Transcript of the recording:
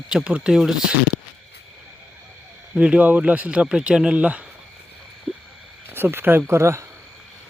आजच्यापुरतं एवढंच. व्हिडिओ आवडला असेल तर आपल्या चॅनलला सबस्क्राईब करा.